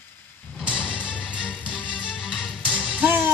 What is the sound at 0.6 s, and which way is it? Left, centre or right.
Music, centre.